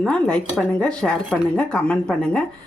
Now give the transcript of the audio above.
Like பண்ணுங்கள், share பண்ணுங்கள், comment பண்ணுங்கள்.